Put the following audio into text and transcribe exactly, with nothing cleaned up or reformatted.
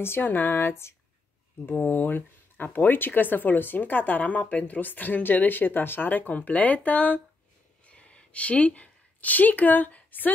Tensionați. Bun. Apoi, cică să folosim catarama pentru strângere și etașare completă. Și cică să